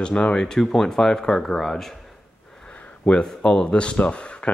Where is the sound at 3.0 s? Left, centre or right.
Centre.